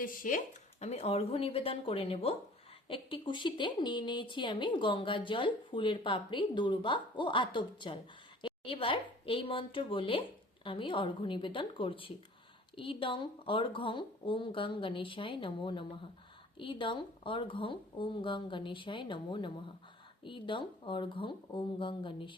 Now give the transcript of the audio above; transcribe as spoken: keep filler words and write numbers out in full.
এসে আমি অর্ঘ্য নিবেদন করে নেব। একটি কুশিতে নিয়ে নিয়েছি আমি গঙ্গার জল, ফুলের পাপড়ি, দূর্বা ও আতপ চাল। এবার এই মন্ত্র বলে আমি অর্ঘ্য নিবেদন করছি। ইদং অর্ঘং ওম গং গণেশায় নমো নমঃ। ইদং অর্ঘং ওম গং গণেশায় নমো নমঃ। ইদং অর্ঘং ওম গং গণেশ।